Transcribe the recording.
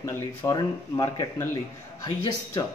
Foreign ಮಾರ್ಕೆಟ್ನಲ್ಲಿ highest.